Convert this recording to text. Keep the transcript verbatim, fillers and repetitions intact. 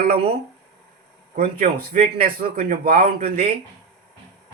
బెల్లము కొంచెం స్వీట్నెస్ కొంచెం బాగుంటుంది.